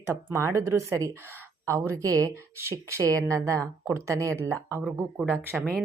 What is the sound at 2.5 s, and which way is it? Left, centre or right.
Speech, right.